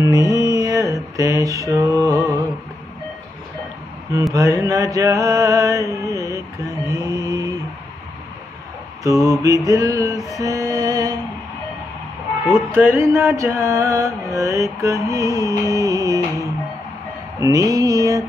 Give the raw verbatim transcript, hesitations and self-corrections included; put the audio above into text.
नीयतें शोक भर न जाए कहीं, तू भी दिल से उतर न जाए कहीं। नीयत।